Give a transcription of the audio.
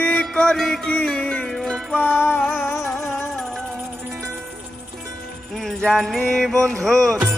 করি কি উপায়, জানি বন্ধু।